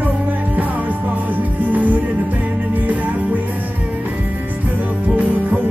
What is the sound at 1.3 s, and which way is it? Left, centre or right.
Music, right.